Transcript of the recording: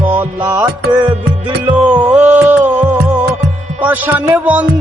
গলাতে বিঁধল পাষাণ।